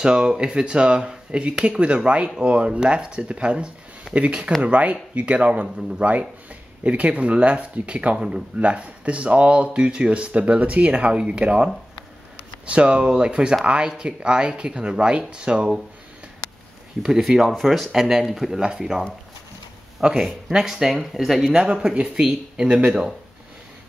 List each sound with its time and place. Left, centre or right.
0.0 s speech: centre
1.5 s speech: centre
1.8 s speech: right
17.0 s speech: centre
18.6 s speech: centre
21.5 s speech: centre